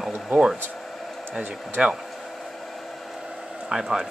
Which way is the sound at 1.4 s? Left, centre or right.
Right.